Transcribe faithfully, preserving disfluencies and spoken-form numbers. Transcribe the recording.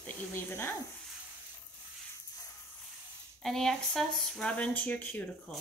that you leave it on. Any excess, rub into your cuticle.